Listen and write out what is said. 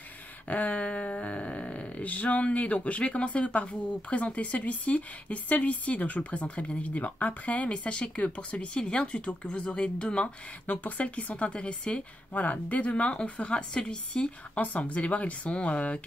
J'en ai donc, je vais commencer par vous présenter celui-ci et celui-ci, donc je vous le présenterai bien évidemment après, mais sachez que pour celui-ci, il y a un tuto que vous aurez demain. Donc pour celles qui sont intéressées, voilà, dès demain, on fera celui-ci ensemble. Vous allez voir, ils sont